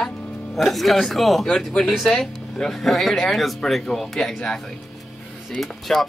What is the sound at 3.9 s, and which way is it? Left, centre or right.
Speech, centre.